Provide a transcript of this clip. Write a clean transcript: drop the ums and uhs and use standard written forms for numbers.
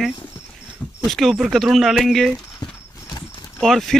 उसके ऊपर कतरून डालेंगे और फिर।